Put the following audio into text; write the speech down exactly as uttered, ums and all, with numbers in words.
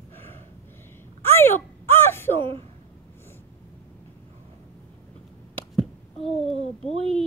I am awesome. Oh boy.